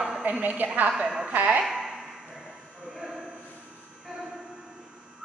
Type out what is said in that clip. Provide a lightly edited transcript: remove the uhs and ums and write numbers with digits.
And make it happen, okay?